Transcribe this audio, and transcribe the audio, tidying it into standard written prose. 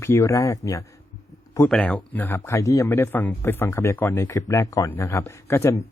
แรกเนี่ย พูดไปแล้วนะครับ ใครที่ยังไม่ได้ฟังไปฟังคำพยากรณ์ในคลิปแรกก่อนนะครับ ก็จะ